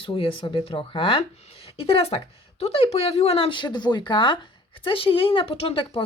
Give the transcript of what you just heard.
Sobie trochę. I teraz tak, tutaj pojawiła nam się dwójka. Chcę się jej na początek